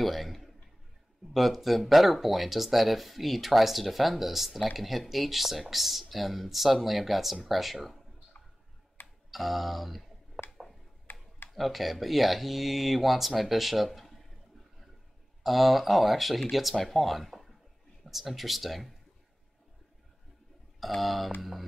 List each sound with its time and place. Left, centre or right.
0.0 s a man's voice: centre
9.0 s a sound: centre
11.1 s tick-tock: left
11.5 s speech: centre
15.4 s speech: centre
20.8 s speech: centre